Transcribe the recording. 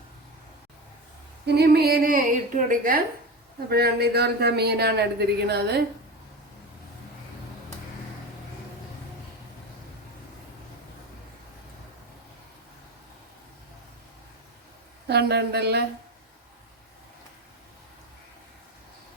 ഇനി മീൻ ഇട്ട് കൊടുക്കാം. അപ്പോഴാണ് ഇതുപോലത്തെ മീനാണ് എടുത്തിരിക്കുന്നത്. കണ്ടുണ്ടല്ലേ?